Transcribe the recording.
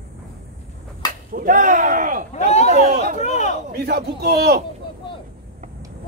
좋다! 야, 붙고! 미사 붙고!